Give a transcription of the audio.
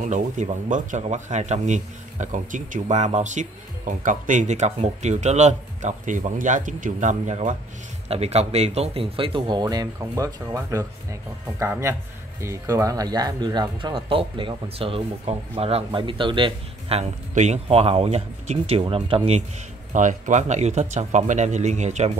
Đủ thì vẫn bớt cho các bác 200.000, là còn 9,3 triệu bao ship. Còn cọc tiền thì cọc 1 triệu trở lên, cọc thì vẫn giá 9,5 triệu nha các bác. Tại vì cọc tiền tốn tiền phí thu hộ nên em không bớt cho các bác được, này các bác thông cảm nha. Thì cơ bản là giá em đưa ra cũng rất là tốt để các bạn sở hữu một con Marantz 74D hàng tuyển hoa hậu nha, 9.500.000. Rồi các bác nào yêu thích sản phẩm bên em thì liên hệ cho em.